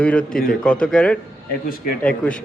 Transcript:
দুই রত্তিতে কত carat? 21 carat. 21।